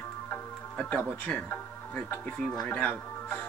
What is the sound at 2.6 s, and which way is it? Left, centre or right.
Speech, centre.